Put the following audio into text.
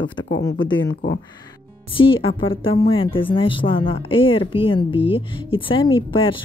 В такому будинку. Ці апартаменти знайшла на Airbnb, і це мій перший.